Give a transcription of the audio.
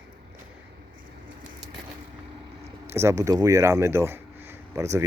Zabudowuję ramy do bardzo